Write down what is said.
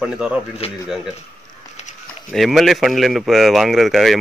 பண்ணி தரோம் அப்படின்னு சொல்லியிருக்காங்க. எம்எல்ஏ ஃபண்ட்லேருந்து இப்போ வாங்குறதுக்காக.